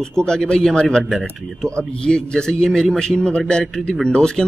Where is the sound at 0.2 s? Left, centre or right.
Centre.